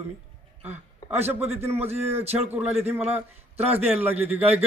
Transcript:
मी. हा, अशा पद्धतीने माझी छळ करू लागली ती, मला त्रास द्यायला लागली ती गाय.